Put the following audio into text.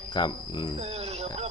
ครับ เออเพื่อ